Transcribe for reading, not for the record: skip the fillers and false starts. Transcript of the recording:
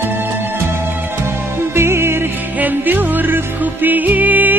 Virgen de Urcupiña.